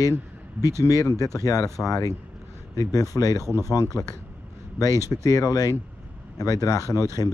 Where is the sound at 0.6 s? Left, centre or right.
Left.